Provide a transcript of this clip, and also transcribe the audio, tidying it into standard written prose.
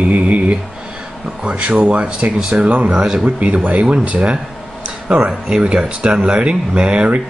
Not quite sure why it's taking so long, guys. It would be the way, wouldn't it, eh? Alright, here we go. It's done loading. Merry